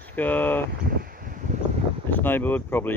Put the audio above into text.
This neighbourhood probably.